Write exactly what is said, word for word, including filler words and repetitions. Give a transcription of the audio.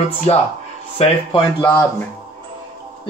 Ja, Save Point laden.